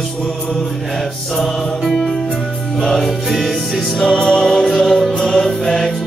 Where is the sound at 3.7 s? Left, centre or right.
Centre.